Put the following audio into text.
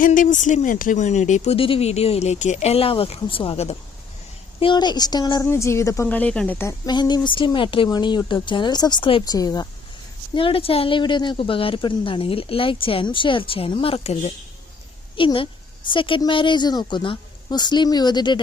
മെഹന്തി മുസ്ലിം മാട്രിമോണിയുടെ പുതിയൊരു വീഡിയോയിലേക്ക് എല്ലാവർക്കും സ്വാഗതം. നിങ്ങളുടെ ഇഷ്ടങ്ങളറിഞ്ഞ ജീവിത പങ്കാളിയെ കണ്ടെത്താൻ മെഹന്തി മുസ്ലിം matrimony YouTube channel subscribe ചെയ്യുക. ഞങ്ങളുടെ ചാനൽ വീഡിയോ നിങ്ങൾക്ക് ഉപകാരപ്പെടുന്നതാണെങ്കിൽ ലൈക്ക് ചെയ്യാനും ഷെയർ ചെയ്യാനും മറക്കരുത്. ഇന്ന് സെക്കൻഡ് മാരേജ് നോക്കുന്ന മുസ്ലിം യുവതിയുടെ.